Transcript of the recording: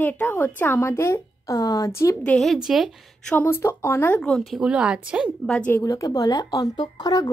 এটা হচ্ছে আমাদের জীবদেহে যে সমস্ত অনাল গ্রন্থিগুলো আছে বা যেগুলোকে বলা হয় অন্তঃক্ষরা।